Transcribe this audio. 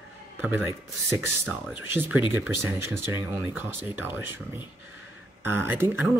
Probably like $6, which is pretty good percentage considering it only costs $8 for me. I don't know.